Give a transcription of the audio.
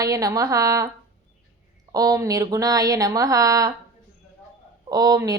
नमः. ओम निर्गुणाय नमः. ओम.